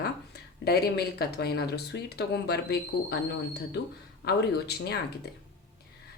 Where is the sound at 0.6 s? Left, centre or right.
Left.